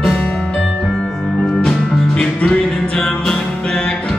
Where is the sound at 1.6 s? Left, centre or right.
Centre.